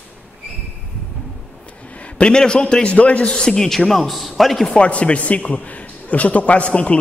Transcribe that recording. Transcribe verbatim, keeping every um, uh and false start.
Primeira João três, dois diz o seguinte, irmãos, olha que forte esse versículo, eu já estou quase concluindo.